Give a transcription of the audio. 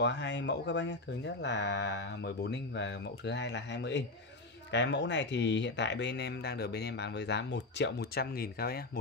Có hai mẫu các bác nhé. Thứ nhất là 14 inch và mẫu thứ hai là 20 inch. Cái mẫu này thì hiện tại bên em đang được bên em bán với giá 1.100.000 các bác nhé.